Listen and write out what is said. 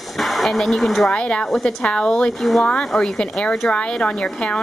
And then you can dry it out with a towel if you want, or you can air dry it on your counter.